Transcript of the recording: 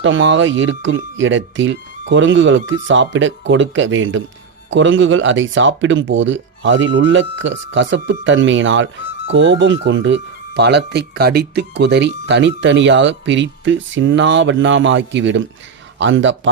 கூட்டமாக இருக்கும் இடத்தில் குரங்குகளுக்கு சாப்பிட கொடுக்க வேண்டும். குரங்குகள் அதை சாப்பிடும் போது அதில் உள்ள கசப்புத்தன்மையினால் கோபம் கொண்டு பழத்தை கடித்து குதறி தனித்தனியாக பிரித்து சின்னாபின்னமாக்கிவிடும். அந்த.